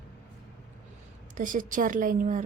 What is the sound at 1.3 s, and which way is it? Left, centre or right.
A woman's voice, right.